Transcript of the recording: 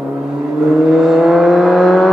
(no speech)